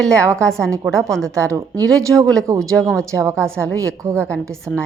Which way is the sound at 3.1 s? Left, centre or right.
Right.